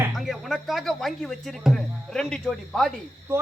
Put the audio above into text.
அங்கே உனக்காக வாங்கி வச்சிருக்கிற 2 ஜோடி பாடி.